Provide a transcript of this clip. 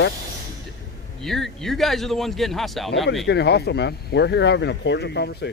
You guys are the ones getting hostile, not me. Nobody's getting hostile, man. We're here having a cordial conversation.